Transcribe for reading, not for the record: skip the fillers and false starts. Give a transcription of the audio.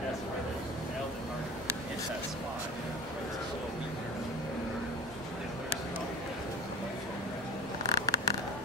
That's where they nailed it hard. Hit that spot. It's a little weaker.